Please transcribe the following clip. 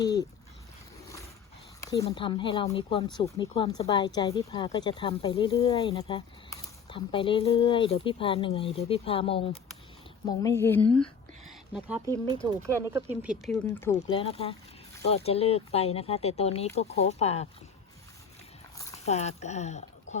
ที่มันทำให้เรามีความสุขมีความสบายใจพี่พาก็จะทำไปเรื่อยๆนะคะ ทำไปเรื่อยๆเดี๋ยวพี่พาเหนื่อยเดี๋ยวพี่พามองไม่เห็น นะคะ พิมพ์ไม่ถูกแค่นี้ก็พิมพ์ผิดพิมพ์ถูกแล้วนะคะ ก็จะเลิกไปนะคะ แต่ตอนนี้ก็ขอฝาก ความ